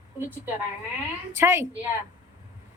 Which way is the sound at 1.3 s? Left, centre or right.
Centre.